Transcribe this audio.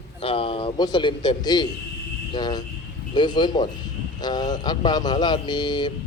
มุสลิมเต็มที่ นะรื้อฟื้นหมด อักบาร์มหาราชมี